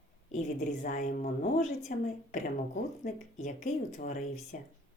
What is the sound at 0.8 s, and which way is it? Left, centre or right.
A woman's voice, left.